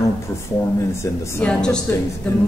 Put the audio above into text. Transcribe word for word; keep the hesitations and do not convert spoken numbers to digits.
Performance and the sound of Yeah, just the, things. the And